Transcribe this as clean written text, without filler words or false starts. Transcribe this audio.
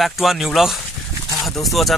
Back to our new vlog. दोस्तों।